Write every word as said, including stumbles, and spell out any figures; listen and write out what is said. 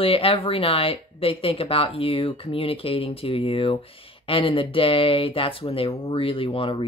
Every night they think about you, communicating to you. And in the day, that's when they really want to reach.